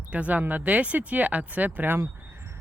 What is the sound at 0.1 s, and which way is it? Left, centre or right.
Speech, right.